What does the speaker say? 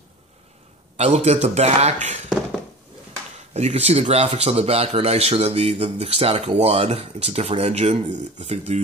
I looked at the back, and you can see the graphics on the back are nicer than the Ecstatica 1. It's a different engine. I think the